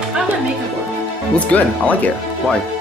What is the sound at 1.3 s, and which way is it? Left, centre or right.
Speech, left.